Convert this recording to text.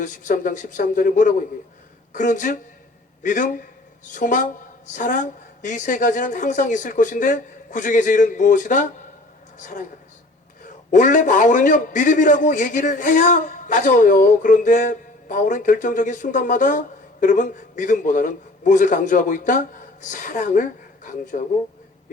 13장 13절에 뭐라고 얘기해요? 그런즉 믿음, 소망, 사랑 이 세 가지는 항상 있을 것인데 그 중에 제일은 무엇이다? 사랑이다 그랬어요. 원래 바울은요, 믿음이라고 얘기를 해야 맞아요. 그런데 바울은 결정적인 순간마다 여러분, 믿음보다는 무엇을 강조하고 있다? 사랑을 강조하고.